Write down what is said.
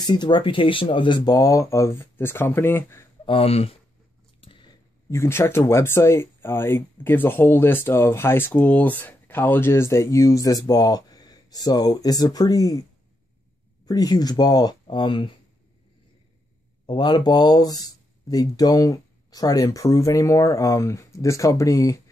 See the reputation of this ball, of this company. You can check their website. It gives a whole list of high schools, colleges that use this ball. So this is a pretty, pretty huge ball. A lot of balls, they don't try to improve anymore. This company